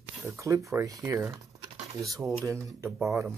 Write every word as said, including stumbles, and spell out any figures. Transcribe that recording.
The clip right here is holding the bottom.